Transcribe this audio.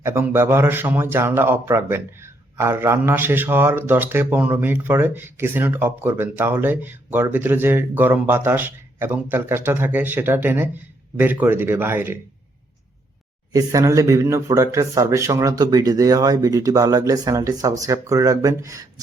এবং ব্যবহারের সময় জানালা অফ রাখবেন। আর রান্না শেষ হওয়ার 10 থেকে 15 মিনিট পরে kitchen unit of করবেন, তাহলে ঘরের ভিতরে যে গরম বাতাস এবং তেলকাজটা থাকে সেটা টেনে বের করে দিবে বাইরে। এই চ্যানেলে বিভিন্ন প্রোডাক্টের সার্ভিস সংক্রান্ত ভিডিও দেওয়া হয়। ভিডিওটি ভালো লাগলে চ্যানেলটি সাবস্ক্রাইব করে রাখবেন।